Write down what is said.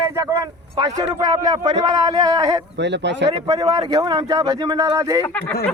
यांच्याकडून 500 रुपये आपल्या परिवाराला आले आहेत. पहिले 500. तरी परिवार घेऊन आमच्या भजी मंडळाला देईल.